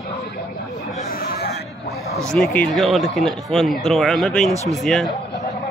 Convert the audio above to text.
الجني كيلقى، ولكن اخوان الدروعه ما باينش مزيان.